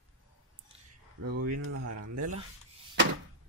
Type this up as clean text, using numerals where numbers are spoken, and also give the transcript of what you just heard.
Luego vienen las arandelas.